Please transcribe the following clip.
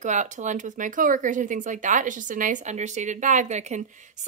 go out to lunch with my coworkers or things like that. It's just a nice understated bag that I can